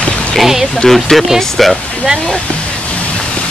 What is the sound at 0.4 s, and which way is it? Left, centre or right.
Speech, centre.